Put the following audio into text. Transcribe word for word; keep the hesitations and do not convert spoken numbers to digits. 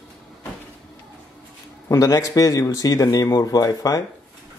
On the next page you will see the name of Wi-Fi.